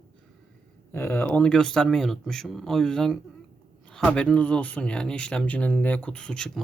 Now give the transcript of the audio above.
Onu göstermeyi unutmuşum. O yüzden haberiniz olsun yani, işlemcinin de kutusu çıkmadı.